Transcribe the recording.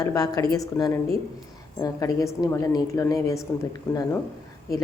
బాగా కడిగేసుకున్నానండి. కడిగేసుకుని మళ్ళీ నీటిలోనే వేసుకుని పెట్టుకున్నాను. ఇలా.